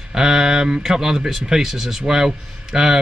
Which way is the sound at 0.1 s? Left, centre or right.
Centre.